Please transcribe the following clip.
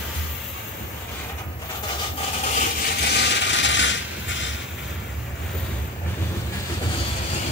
(no speech)